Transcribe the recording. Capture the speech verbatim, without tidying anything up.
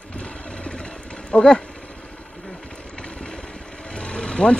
Okay. One.